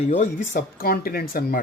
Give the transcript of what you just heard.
ఇవి sub continents అన్నమాట.